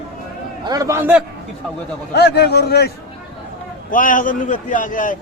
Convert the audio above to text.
আরে বান্ধ দেখ। কি ঠাকুর দেখো। এই দে গরু দেখ। কয় হাজার নিবে তুই আগে আয়।